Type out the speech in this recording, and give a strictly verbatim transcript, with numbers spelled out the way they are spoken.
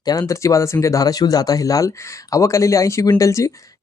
त्यानंतरची बाजार समिती धाराशिव, जात आहे लाल. आवक आलेली ऐंशी क्विंटलची.